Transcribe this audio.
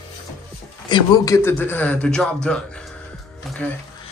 It will get the job done, okay?